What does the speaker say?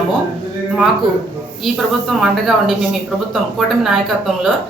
మాకు ఈ ప్రభుత్వం అండగా ఉండి మేము ఈ ప్రభుత్వం కూటమి నాయకత్వంలో.